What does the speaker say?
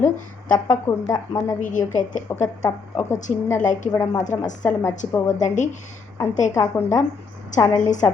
తప్పకుండా మన వీడియోకి అయితే ఒక చిన్న లైక్ ఇవ్వడం మాత్రం అస్సలు మర్చిపోవద్దండి. అంతేకాకుండా ఛానల్ని.